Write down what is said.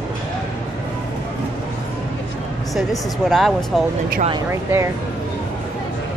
So this is what I was holding and trying right there.